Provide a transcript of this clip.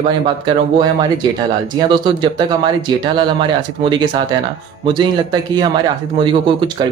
बारे में बात कर रहा हूँ वो है हमारे जेठालाल। जी हाँ दोस्तों, जब तक हमारे जेठालाल हमारे असित मोदी के साथ है ना, मुझे नहीं लगता कि हमारे असित मोदी को कोई कुछ कर।